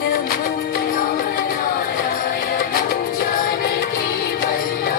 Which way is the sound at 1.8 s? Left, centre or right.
Left.